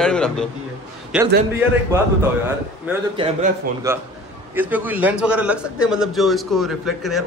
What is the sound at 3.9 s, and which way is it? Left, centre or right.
A man's voice, centre.